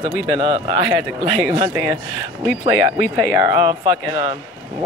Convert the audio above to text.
So we've been up. I had to, like, one thing, we pay our fucking.